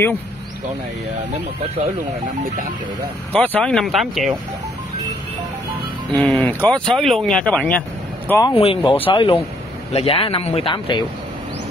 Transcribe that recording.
Con này nếu mà có sới luôn là 58 triệu đó. Có sới 58 triệu. Ừ, có sới luôn nha các bạn nha. Có nguyên bộ sới luôn là giá 58 triệu.